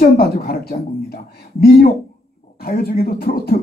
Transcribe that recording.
전반주 가락장구입니다. 민요, 가요 중에도 트로트.